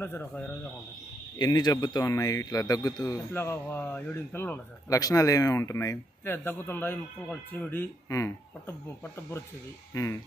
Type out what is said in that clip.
Sir ఒక 20 దాకా ఉంటాయి. ఎన్ని జబ్బుతో ఉన్నాయి ఇట్లా దగ్గుతూ? ఇట్లా ఒక 7-8 పిల్లలు ఉన్నాయి సార్. లక్షణాలు ఏమేమి ఉంటున్నాయి? ఇట్లా దగ్గుతున్నాయి, ముక్కలు చీమిడి, పొట్ట బురచేది.